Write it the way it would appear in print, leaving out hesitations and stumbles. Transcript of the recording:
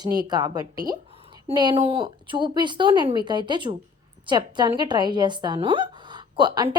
కాబట్టి నేను చూపిస్తూ నేను మీకైతే చెప్తానికి ట్రై చేస్తాను. అంటే.